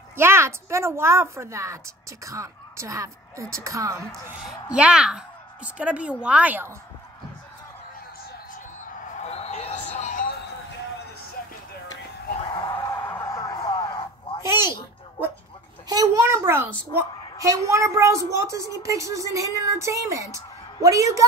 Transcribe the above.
Yeah, it's been a while for that to come. Yeah, it's gonna be a while. Hey, what? Hey, Warner Bros. Hey, Warner Bros., Walt Disney Pictures, and Hidden Entertainment. What do you